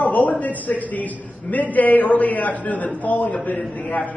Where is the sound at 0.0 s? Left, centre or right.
Left.